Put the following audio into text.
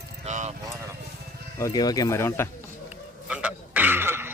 Okay okay, మరి ఉంటా. ఉంటా.